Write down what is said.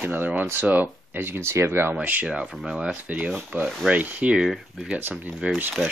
Another one. So, as you can see, I've got all my shit out from my last video, but right here, we've got something very special.